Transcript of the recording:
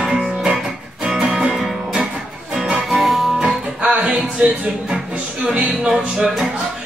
I hate to do this, you leave no choice.